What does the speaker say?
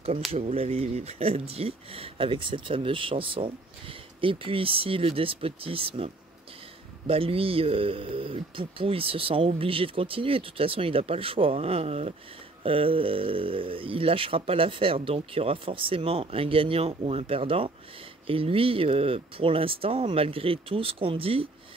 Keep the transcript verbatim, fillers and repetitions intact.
Comme je vous l'avais dit, avec cette fameuse chanson. Et puis ici, le despotisme, bah lui, euh, Poupou, il se sent obligé de continuer. De toute façon, il n'a pas le choix. Hein. Euh, il lâchera pas l'affaire. Donc, il y aura forcément un gagnant ou un perdant. Et lui, euh, pour l'instant, malgré tout ce qu'on dit,